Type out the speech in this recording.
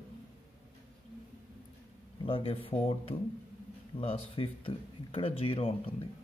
అలాగే fourth, last fifth, ఇక్కడ 0 ఉంటుంది.